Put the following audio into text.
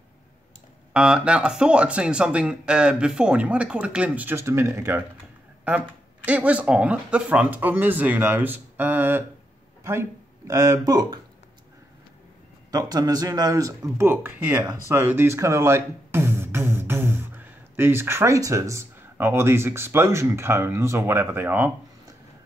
Now, I thought I'd seen something before, and you might have caught a glimpse just a minute ago. It was on the front of Mizuno's book. Dr. Mizuno's book here. So these kind of like these craters, or these explosion cones, or whatever they are.